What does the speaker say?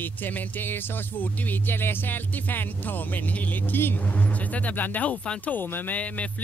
Men det är så svårt, du vet. Jag läser alltid Fantomen hela tiden. Så detta blanda ihop Fantomen med.